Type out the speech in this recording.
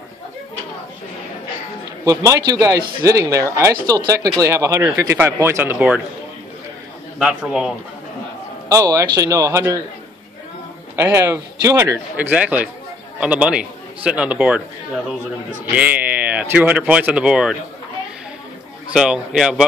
With my two guys sitting there, I still technically have 155 points on the board. Not for long. Oh, actually, no, 100. I have 200, exactly, on the money, sitting on the board. Yeah, those are going to disappear. Yeah, 200 points on the board. So, yeah, but.